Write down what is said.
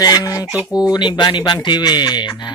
Sing tuku nimbang-nimbang dhewe. Nah.